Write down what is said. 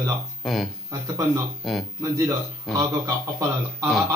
అత్తపన్న మంచిలో ఆకొక అప్పలాలు.